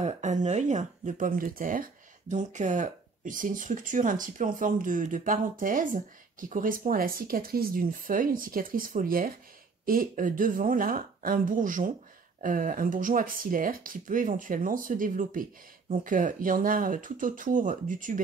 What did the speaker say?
Un œil de pomme de terre. Donc c'est une structure un petit peu en forme de parenthèse qui correspond à la cicatrice d'une feuille, une cicatrice foliaire, et devant là, un bourgeon axillaire qui peut éventuellement se développer. Donc il y en a tout autour du tube.